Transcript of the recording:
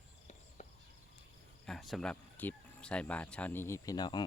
สำหรับคลิปใส่บาตรเช้านี้พี่น้อง